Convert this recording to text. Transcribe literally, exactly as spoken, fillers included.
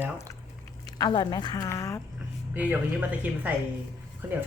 แล้ว อร่อยไหมครับ พี่เดี๋ยวนี้มันจะกินใส่ข้าวเหนียว